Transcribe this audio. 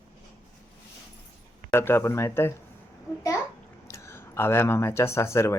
जातोय आपण, माहित आहे? कुठं? आव्या मामाच्या सासरवाडी.